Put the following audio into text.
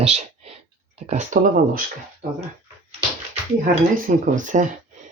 Теж така столова ложка. Добре. І гарнесенько все.